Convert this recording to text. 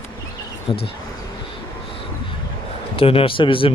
Hadi. Dönerse bizim.